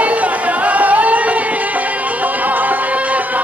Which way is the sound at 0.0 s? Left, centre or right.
Centre.